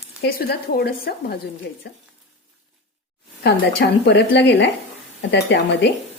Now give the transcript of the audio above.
हे सुद्धा थोडंसं भाजून घ्यायचं. कांदा छान परतला गेलाय. आता त्यामध्ये